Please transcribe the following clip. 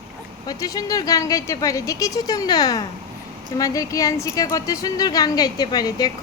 কত সুন্দর গান গাইতে পারে, দেখেছো তোমরা? তোমাদের ক্রিয়াংশিকা কত সুন্দর গান গাইতে পারে, দেখো।